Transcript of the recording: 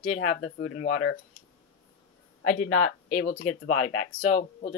Did have the food and water. I did not able to get the body back. So we'll